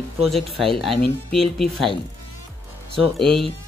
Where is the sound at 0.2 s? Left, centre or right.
Centre.